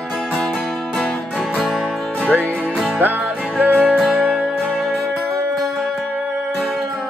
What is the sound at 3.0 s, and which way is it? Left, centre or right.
Music, right.